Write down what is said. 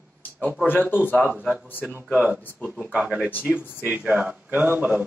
É um projeto ousado, já que você nunca disputou um cargo eletivo, seja Câmara,